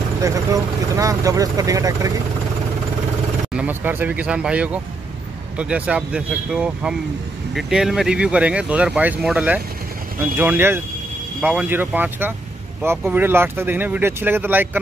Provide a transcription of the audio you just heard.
देख सकते हो कितना ज़बरदस्त कटिंग है ट्रैक्टर की। नमस्कार सभी किसान भाइयों को। तो जैसे आप देख सकते हो हम डिटेल में रिव्यू करेंगे। 2022 मॉडल है जॉन डियर 5205 का। तो आपको वीडियो लास्ट तक देखनी है। वीडियो अच्छी लगे तो लाइक करना।